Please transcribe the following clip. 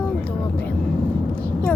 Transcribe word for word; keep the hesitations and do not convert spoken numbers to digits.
Добре.